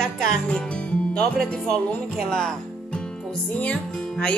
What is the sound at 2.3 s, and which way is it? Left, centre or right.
Music, centre.